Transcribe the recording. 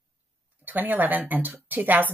2011 and 2000.